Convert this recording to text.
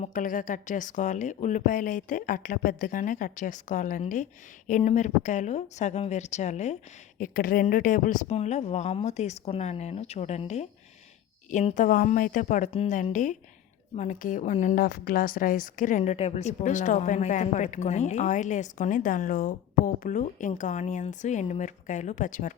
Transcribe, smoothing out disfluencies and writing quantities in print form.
ముక్కలుగా కట్ చేసుకోవాలి. ఉల్లిపాయలు అయితే అట్లా పెద్దగానే కట్ చేసుకోవాలండి. ఎండుమిరపకాయలు సగం విరచాలి. ఇక్కడ 2 టేబుల్ స్పూన్ల వాము తీసుకున్నాను నేను. చూడండి, ఇంత వాము అయితే పడుతుందండి మనకి. 1.5 గ్లాస్ రైస్కి 2 టేబుల్ స్పూన్ల స్టవ్ పైన ప్యాన్ పెట్టుకొని ఆయిల్ వేసుకొని దానిలో పోపులు ఇంకా ఆనియన్స్, ఎండుమిరపకాయలు, పచ్చిమిరపకాయలు.